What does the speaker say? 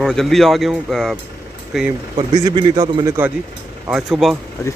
थोड़ा जल्दी आ गया हूँ, कहीं पर बिजी भी नहीं था, तो मैंने कहा जी आज सुबह।